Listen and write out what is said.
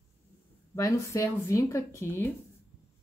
Vai no ferro, vinca aqui.